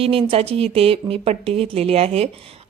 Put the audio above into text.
3 इंचाची इथे मी पट्टी घेतलेली आहे.